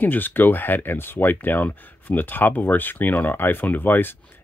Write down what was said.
Can just go ahead and swipe down from the top of our screen on our iPhone device.